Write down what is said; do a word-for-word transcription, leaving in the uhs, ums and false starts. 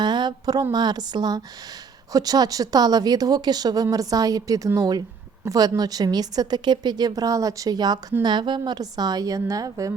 Промерзла. Хоча читала відгуки, що вимерзає під нуль. Видно, чи місце таке підібрала, чи як, не вимерзає, не вимерзає.